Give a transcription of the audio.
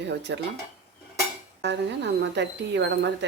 வேக வச்சிடலாம். பாருங்கள், நம்ம தட்டி வடை மாதிரி.